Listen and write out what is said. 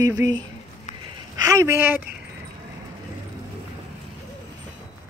Baby. Hi, Red.